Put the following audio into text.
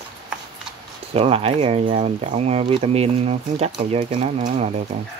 Sổ lãi rồi và mình chọn vitamin khoáng chất rồi vô cho nó nữa là được rồi.